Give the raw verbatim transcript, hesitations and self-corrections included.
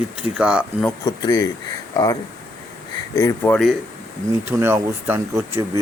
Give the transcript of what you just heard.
কৃত্তিকা নক্ষত্রে, আর এরপরে মিথুনে অবস্থান করছে।